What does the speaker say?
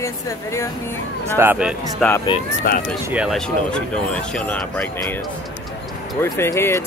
Didn't see the video of me. Stop it, stop it, stop it. She act like she know what she doing. She don't know how to break dance. Where we finna head?